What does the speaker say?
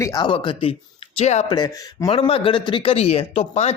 આવક હતી, જે આપણે મણમાં ગણતરી કરીએ તો 5.